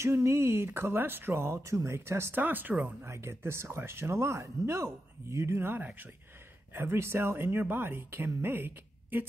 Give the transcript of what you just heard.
You need cholesterol to make testosterone. I get this question a lot. No, you do not actually. Every cell in your body can make its